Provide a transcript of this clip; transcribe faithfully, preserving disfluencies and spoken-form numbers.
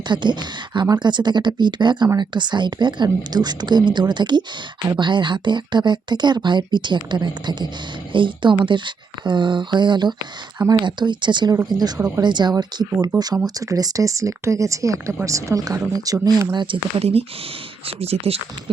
থাকে। আমার কাছে থাকে একটা পিঠ ব্যাগ, আমার একটা সাইড ব্যাগ, আর দুষ্টুকে আমি ধরে থাকি, আর ভাইয়ের হাতে একটা ব্যাগ থাকে আর ভাইয়ের পিঠে একটা ব্যাগ থাকে। এই তো আমাদের হয়ে গেল। আমার এত ইচ্ছা ছিল রবীন্দ্র সরোবরে যাওয়ার, কি বলবো, সমস্ত ড্রেসটাই সিলেক্ট হয়ে গেছে। একটা পার্সোনাল কারণের জন্যই আমরা যেতে পারিনি। যেতে।